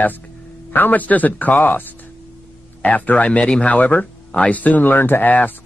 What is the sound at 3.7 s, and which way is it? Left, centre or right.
Speech, left.